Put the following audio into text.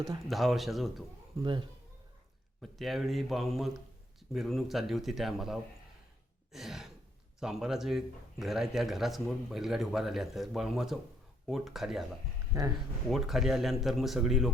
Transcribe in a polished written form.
10 वर्षाचा होतो. मग त्यावेळी बाळूमामा मिरवणूक चालली होती. टायमाला सांबाराचे घर आहे, त्या घरासमोर बैलगाडी उभा राहिल्यानंतर बाळूमामाचा ओठ खाली आला. ओठ खाली आल्यानंतर मग सगळी लोक.